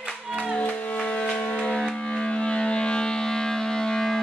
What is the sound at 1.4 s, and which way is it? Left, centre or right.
Civil defense siren, left.